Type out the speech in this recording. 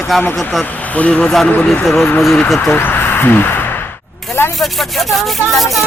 कामं करतात, कोणी रोजानं बोली तर रोज मजुरी करतो.